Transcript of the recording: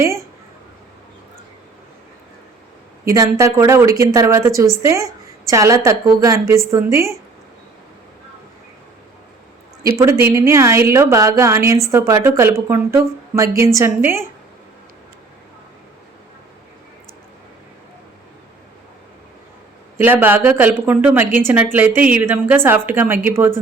ఇదంతా కూడా ఉడికిన తర్వాత చూస్తే చాలా తక్కువగా అనిపిస్తుంది. ఇప్పుడు దీనిని ఆయిల్లో బాగా ఆనియన్స్తో పాటు కలుపుకుంటూ మగ్గించండి. ఇలా బాగా కలుపుకుంటూ మగ్గించినట్లయితే ఈ విధంగా సాఫ్ట్గా మగ్గిపోతుంది.